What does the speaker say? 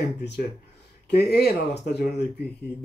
Semplice, che era la stagione dei fichi.